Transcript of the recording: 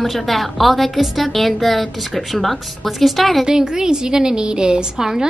Much of that, all that good stuff in the description box. Let's get started. The ingredients you're gonna need is Parmesan.